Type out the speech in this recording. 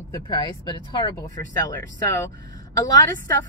The price, but it's horrible for sellers. So a lot of stuff.